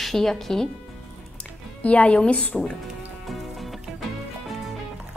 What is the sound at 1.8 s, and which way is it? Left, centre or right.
Speech, left.